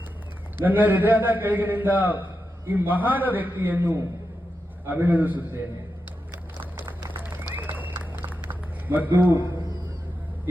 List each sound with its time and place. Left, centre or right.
0.5 s a man's voice: right
6.6 s run: right
7.5 s a sound: right